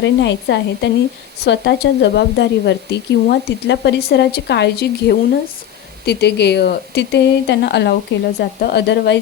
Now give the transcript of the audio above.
न्यायचं आहे त्यांनी स्वतःच्या जबाबदारीवरती किंवा तिथल्या परिसराची काळजी घेऊनच तिथे त्यांना अलाव केलं जातं. अदरवाईज.